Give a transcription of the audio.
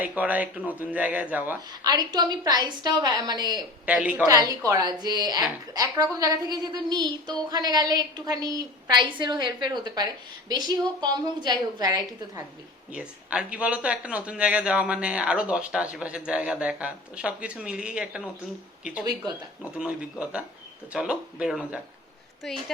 করা, একটু নতুন জায়গায় যাওয়া, আর একটু আমি প্রাইসটাও মানে ট্যালি করা। ট্যালি করা যে একরকম জায়গা থেকে যেহেতু নিই, তো ওখানে গেলে একটুখানি প্রাইসেরও হেরফের হতে পারে, বেশি হোক কম হোক যাই হোক ভ্যারাইটি তো থাকবেই। ইয়েস, আর কি বলতো, একটা নতুন জায়গায় যাওয়া মানে আরো 10টা আশেপাশের জায়গা দেখা, তো সবকিছু মিলিয়েই একটা নতুন কিছু অভিজ্ঞতা, নতুন অভিজ্ঞতা। তো চলো বেরোনো যাক। তো এইটা।